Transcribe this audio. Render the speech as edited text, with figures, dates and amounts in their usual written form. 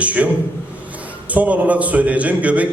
Son olarak söyleyeceğim göbek.